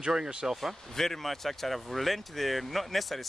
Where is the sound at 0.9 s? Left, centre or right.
Centre.